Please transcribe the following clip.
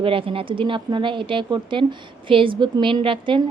রাখেন। এতদিন আপনারা এটাই করতেন, ফেসবুক মেন রাখতেন।